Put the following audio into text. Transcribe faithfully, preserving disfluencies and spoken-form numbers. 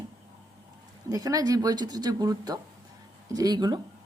দেখে না জীব বৈচিত্র্যের যে গুরুত্ব, যে এইগুলো।